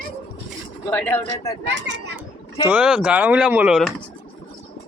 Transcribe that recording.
તો ગાળા હું બોલો રે.